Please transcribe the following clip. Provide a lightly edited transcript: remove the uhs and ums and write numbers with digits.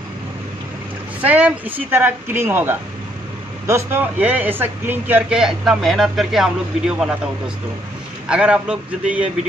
Same इसी तरह clean होगा दोस्तों। ये ऐसा क्लीन करके इतना मेहनत करके हम लोग वीडियो बनाता हूँ दोस्तों। अगर आप लोग यदि ये वीडियो।